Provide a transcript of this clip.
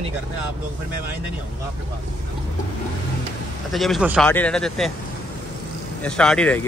नहीं करते आप लोग, फिर मैं आइंदा नहीं आऊँगा आपके पास। अच्छा जब इसको स्टार्ट ही रहने देते हैं, स्टार्ट ही रहेगी।